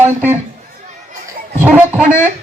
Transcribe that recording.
জয়ন্তীর শুভক্ষণে।